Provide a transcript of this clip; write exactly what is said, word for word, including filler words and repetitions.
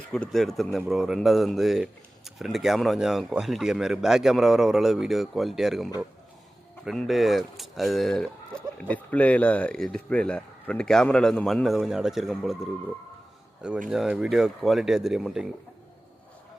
கொடுத்து எடுத்திருந்தேன் ப்ரோ. ரெண்டாவது வந்து ஃப்ரண்ட் கேமரா கொஞ்சம் குவாலிட்டி கம்மியாக இருக்குது. பேக் கேமரா வர ஓரளவு வீடியோ குவாலிட்டியாக இருக்கும் ப்ரோ. ஃப்ரண்ட்டு அது டிஸ்பிளேயில் டிஸ்பிளேயில் ஃப்ரண்ட் கேமராவில் வந்து மண் அதை கொஞ்சம் அடைச்சிருக்கேன் போல தெரியுது ப்ரோ. அது கொஞ்சம் வீடியோ குவாலிட்டியாக தெரிய மாட்டேங்குது.